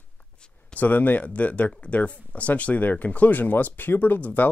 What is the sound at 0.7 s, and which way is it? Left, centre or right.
Speech, left.